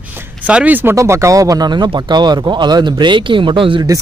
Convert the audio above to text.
Service மட்டும் பக்காவாக பண்ணானுங்கன்னா பக்காவாக இருக்கும். அதாவது இந்த பிரேக்கிங் மட்டும் டிஸ்க்.